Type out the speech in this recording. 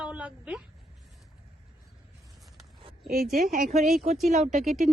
লাগবে। এই যে এখন এই কচি লাউটা কেটে।